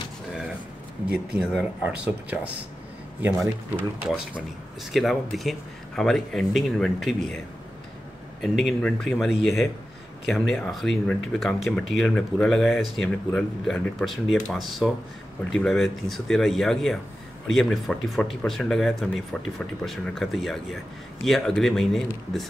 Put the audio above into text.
ये 3,850, ये हमारी टोटल कॉस्ट बनी। इसके अलावा आप देखें हमारी एंडिंग इन्वेंट्री भी है। एंडिंग इन्वेंट्री हमारी ये है कि हमने आखिरी इन्वेंट्री पे काम किया, मटेरियल हमने पूरा लगाया, इसलिए हमने पूरा 100% लिया, 500 मल्टीप्लाई बाय 313 ये आ गया, और ये हमने 40-40% लगाया तो हमने 40-40% रखा तो ये आ गया। ये अगले महीने।